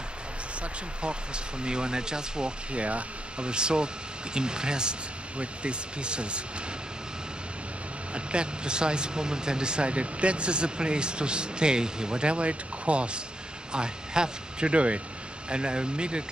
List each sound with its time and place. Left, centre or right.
0.6 s speech: right
2.7 s speech: right
3.4 s speech: right
8.1 s speech: right
13.7 s speech: right
14.7 s speech: right